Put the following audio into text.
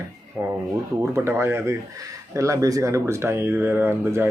ஊருக்கு ஊர்பட்ட வாயாது எல்லாம் பேசி கண்டுபிடிச்சிட்டாங்க. இது வேறு அந்த.